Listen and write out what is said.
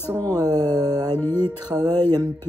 Allier travail un peu.